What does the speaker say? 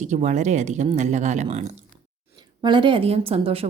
വളരെയധികം നല്ല കാലമാണ്. വളരെയധികം സന്തോഷ.